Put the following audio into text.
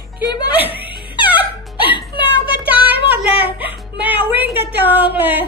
คิดว่า แมวกระจายหมดเลย แมววิ่งกระเจิงเลย